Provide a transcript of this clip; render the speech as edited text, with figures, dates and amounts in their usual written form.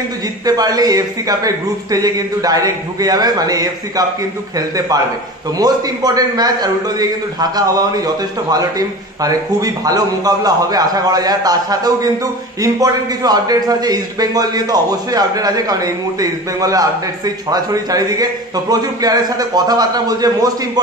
কিন্তু জিততে পারলে এএফসি কাপের গ্রুপ স্টেজে কিন্তু ডাইরেক্ট ঢুকে যাবে, মানে এএফসি কাপ কিন্তু খেলতে পারবে। তো most important match. আর উল্টো দিকে কিন্তু ঢাকা আবাহনী যথেষ্ট ভালো টিম, মানে খুবই ভালো মোকাবিলা হবে আশা করা যায়। তার সাথেও কিন্তু ইম্পর্টেন্ট কিছু আপডেটস আছে ইস্ট বেঙ্গল নিয়ে, তো অবশ্যই আপডেট আছে, কারণ এই মুহূর্তে ইস্ট বেঙ্গলের আপডেটসই ছড়াছড়ি চারিদিকে। তো প্রচুর প্লেয়ারের সাথে কথাবার্তা বলছে। Most important.